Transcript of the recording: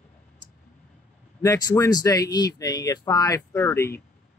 Next Wednesday evening at 5:30.